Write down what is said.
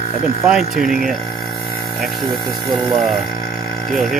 I've been fine-tuning it actually with this little deal here.